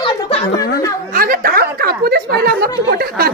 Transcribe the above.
अगं थांब, कापू देस पहिला, मग तू कुठे.